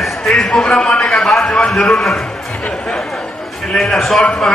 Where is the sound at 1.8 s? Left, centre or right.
Centre.